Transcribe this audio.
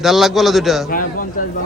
1.5 লাখ বলে দুইটা। হ্যাঁ, 50।